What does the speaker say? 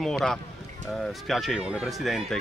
Ora spiacevole, Presidente,